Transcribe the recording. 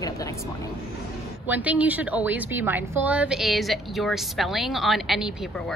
It up the next morning. One thing you should always be mindful of is your spelling on any paperwork.